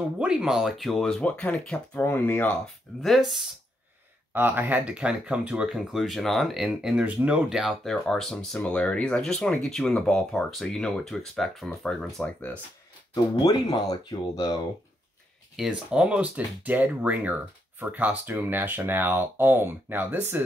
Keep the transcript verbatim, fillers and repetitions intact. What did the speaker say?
The woody molecule is what kind of kept throwing me off. This, uh, I had to kind of come to a conclusion on, and, and there's no doubt there are some similarities. I just want to get you in the ballpark so you know what to expect from a fragrance like this. The woody molecule, though, is almost a dead ringer for Costume National Homme. Now, this is